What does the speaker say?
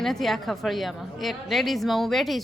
નથી આખા ફળિયામાં. એક લેડીઝમાં હું બેઠી.